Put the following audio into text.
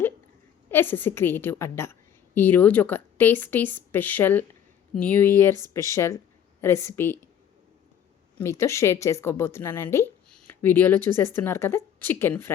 SSC creative Adda. ఈరోజు ఒక tasty special new year special recipe మీతో షేర్ చేసుకోబోతున్నానండి. వీడియోలో చూసేస్తున్నారు కదా, చికెన్ ఫ్రై.